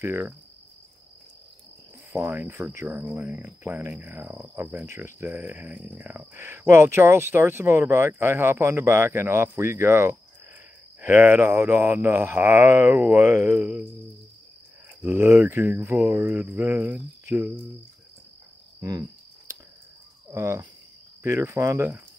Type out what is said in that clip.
Here. Fine for journaling and planning out, adventurous day, hanging out. Well, Charles starts the motorbike, I hop on the back, and off we go. Head out on the highway, looking for adventure. Peter Fonda.